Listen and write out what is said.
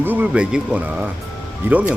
등급을 매기거나 이러면.